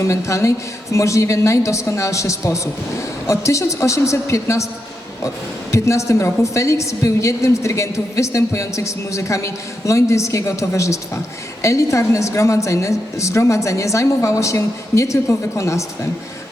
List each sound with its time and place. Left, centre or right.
0.0 s a woman's voice: left
5.7 s a woman's voice: left